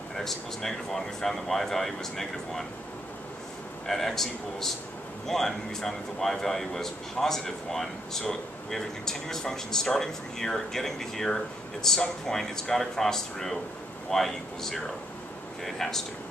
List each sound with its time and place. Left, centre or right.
0.1 s speech: centre
3.8 s speech: centre